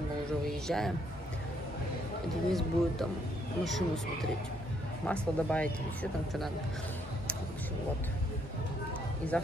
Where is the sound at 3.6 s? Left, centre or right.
Centre.